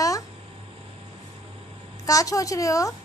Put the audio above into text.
क्या सोच रहे हो?